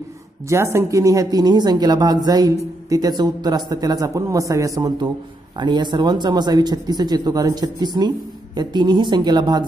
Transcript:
ज्या संख्येने ह्या तिन्ही संख्येला भाग जाईल ते त्याचं उत्तर असतं, त्यालाच आपण मसावी असं म्हणतो. आणि या सर्वांचा मसावी 36च येतो, कारण 36नी या तिन्ही संख्येला भाग.